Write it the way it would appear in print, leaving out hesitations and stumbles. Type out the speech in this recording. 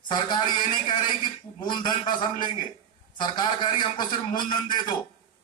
सरकार ये नहीं कह रही कि मूलधन बस हम लेंगे, सरकार कह रही हमको सिर्फ मूलधन दे दो।